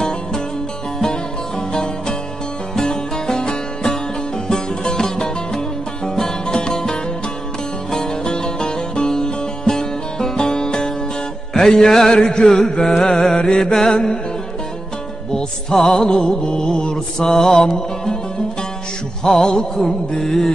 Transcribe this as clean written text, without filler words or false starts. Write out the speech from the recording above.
Eğer gülberi ben bostan olursam, şu halkın.